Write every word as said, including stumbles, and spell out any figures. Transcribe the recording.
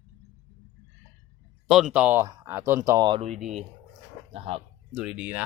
ต้นตออ่าต้นตอดูดีๆ นะครับ ดูดีๆนะ